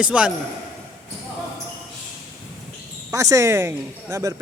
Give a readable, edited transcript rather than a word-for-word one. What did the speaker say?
This one. Passing. Number